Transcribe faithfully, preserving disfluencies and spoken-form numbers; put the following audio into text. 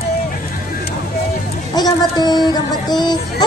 はい、頑張って、頑張って。はい。